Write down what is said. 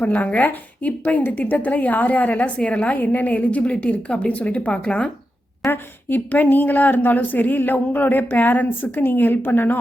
பண்ணலாங்க. இப்போ இந்த திட்டத்தில் யார் யாரெல்லாம் சேரலாம், என்னென்ன எலிஜிபிலிட்டி இருக்குது அப்படின்னு சொல்லிட்டு பார்க்கலாம். இப்போ நீங்களாக இருந்தாலும் சரி, இல்லை உங்களுடைய பேரண்ட்ஸுக்கு நீங்கள் ஹெல்ப் பண்ணணும்.